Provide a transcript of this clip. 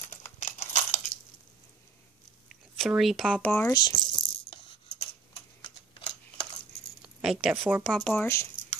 3 pop bars. Make that 4 pop bars.